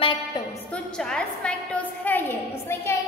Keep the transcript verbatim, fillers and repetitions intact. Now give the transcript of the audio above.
मैकटोस। तो चार्ल्स मैकटोस है ये, उसने क्या